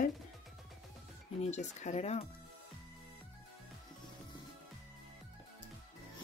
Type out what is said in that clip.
And you just cut it out.